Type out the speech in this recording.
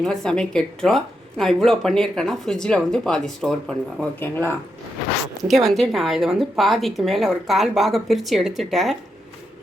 சமைக்கட்டுறோம். நான் இவ்வளோ பண்ணியிருக்கேன்னா ஃப்ரிட்ஜில் வந்து பாதி ஸ்டோர் பண்ணுவேன். ஓகேங்களா? இங்கே வந்து நான் இதை வந்து பாதிக்கு மேலே ஒரு கால் பாகம் பிரித்து எடுத்துட்டேன்.